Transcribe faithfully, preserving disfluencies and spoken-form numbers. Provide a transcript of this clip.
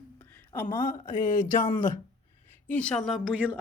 Ama e, canlı. İnşallah bu yıl.